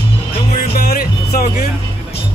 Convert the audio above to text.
Don't worry about it. It's all good.